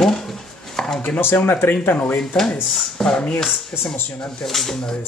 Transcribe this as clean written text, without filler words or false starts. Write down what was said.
Aunque no sea una 3090, para mí es emocionante abrir una de